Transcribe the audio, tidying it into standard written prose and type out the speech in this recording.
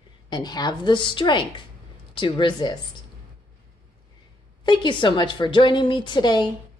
and have the strength to resist. Thank you so much for joining me today.